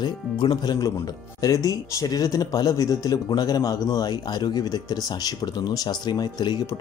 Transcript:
ഗുണഫലങ്ങളുമുണ്ട്. രതി ശരീരത്തിന് പല വിധത്തിലും ഗുണകരമാകുന്നതായി ആരോഗ്യ വിദഗ്ധർ സാക്ഷ്യപ്പെടുത്തുന്നു. ശാസ്ത്രീയമായി തെളിയിക്കപ്പെട്ട.